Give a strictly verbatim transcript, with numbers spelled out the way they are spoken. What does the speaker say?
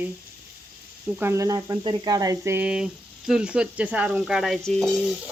उकाणलं नाही पण तरी काढायचे. चूल स्वच्छ सारून काढायची.